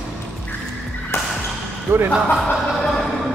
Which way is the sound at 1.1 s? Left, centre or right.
Left.